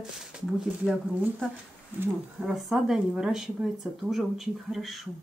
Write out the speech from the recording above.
Будет для грунта. Ну, рассады они выращиваются тоже очень хорошо.